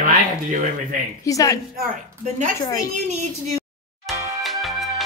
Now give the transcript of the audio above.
I have to do everything. He's not. All right. The next thing you need to do.